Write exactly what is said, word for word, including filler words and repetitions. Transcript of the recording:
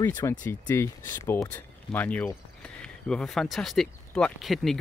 three twenty D Sport Manual. You have a fantastic black kidney